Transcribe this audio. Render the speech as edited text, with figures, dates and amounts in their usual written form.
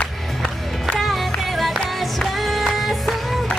だって私はそう。